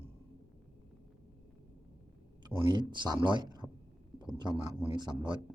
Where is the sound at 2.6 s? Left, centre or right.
Centre.